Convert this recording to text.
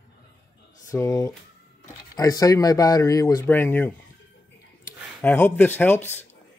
So I saved my battery, it was brand new. I hope this helps.